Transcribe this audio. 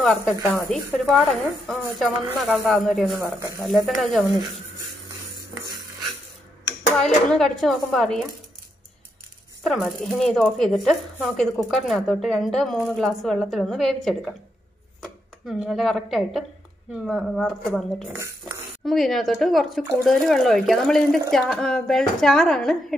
വറുത്തെടുത്താൽ മതി. ഒരുപാടങ്ങ് ചുമന്ന കളറാകുന്നവരെയൊന്നും വറുക്കണ്ട, അല്ലെ തന്നെ അത് ചുമന്നിരിക്കും. അപ്പോൾ അതിലൊന്ന് കടിച്ച് നോക്കുമ്പോൾ അറിയാം, ഇത്ര മതി. ഇനി ഇത് ഓഫ് ചെയ്തിട്ട് നമുക്കിത് കുക്കറിനകത്തോട്ട് 2-3 ഗ്ലാസ് വെള്ളത്തിലൊന്ന് വേവിച്ചെടുക്കാം. നല്ല കറക്റ്റായിട്ട് വറുത്ത് വന്നിട്ടുണ്ട്. നമുക്ക് ഇതിനകത്തോട്ട് കുറച്ച് കൂടുതൽ വെള്ളം ഒഴിക്കാം. നമ്മളിതിന്റെ ചാറാണ്.